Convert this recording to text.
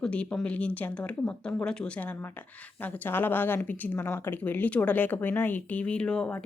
దీపం వెలిగించేంత వరకు మొత్తం కూడా చూశానన్నమాట. నాకు చాలా బాగా అనిపించింది. మనం అక్కడికి వెళ్ళి చూడలేకపోయినా ఈ టీవీలో వాటి.